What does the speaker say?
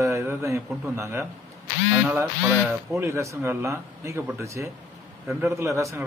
இதை தான் கொண்டு வந்தாங்க. அதனால் பல போலி ரேஷன் கார்டெலாம் நீக்கப்பட்டுருச்சு. ரெண்டு இடத்துல ரேஷன் கார்டு.